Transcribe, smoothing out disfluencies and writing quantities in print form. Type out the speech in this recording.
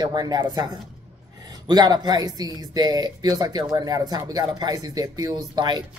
They're running out of time. We got a Pisces that feels like they're running out of time. We got a Pisces that feels like